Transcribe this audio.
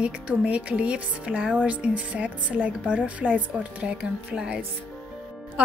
To make leaves, flowers, insects like butterflies or dragonflies.